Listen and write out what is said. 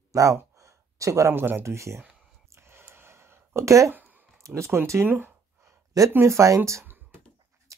Now, check what I'm going to do here. Okay, let's continue. Let me find